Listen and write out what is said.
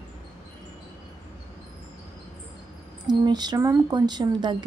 ఈ మిశ్రమం కొంచెం దగ్గర.